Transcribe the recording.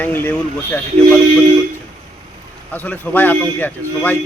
লেউল বসে আছে, কেউ কারো ক্ষতি করছে না। আসলে সবাই আতঙ্কে আছে, সবাই।